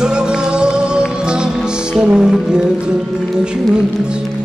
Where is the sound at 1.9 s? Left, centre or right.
Centre.